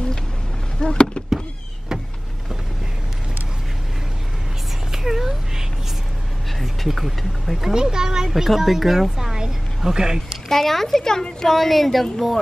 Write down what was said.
Easy girl. Easy. Say tickle, tickle, wake up. I think I might be Wake up, big girl. Inside. Okay. Daddy, I want to jump on in the board.